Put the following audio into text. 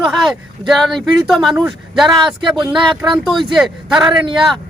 অসহায় যারা নিপীড়িত মানুষ, যারা আজকে বন্যায় আক্রান্ত হয়েছে, তারারে নিয়া।